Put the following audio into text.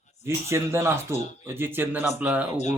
जे चंदन असतो, जे चंदन आपला उघडून.